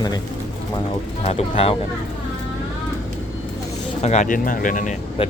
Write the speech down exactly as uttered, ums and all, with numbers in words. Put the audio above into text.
นี่มาเอาหาถุงเท้ากัน อากาศเย็นมากเลยนะเนี่ยแต่